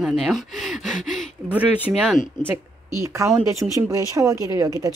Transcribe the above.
하네요. 물을 주면 이제 이 가운데 중심부에 샤워기를 여기다.